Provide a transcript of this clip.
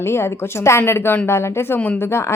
అది కొంచెం స్టాండర్డ్గా ఉండాలంటే సో ముందుగా.